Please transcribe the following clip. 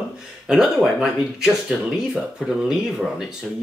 Another way might be just a lever. Put a lever on it so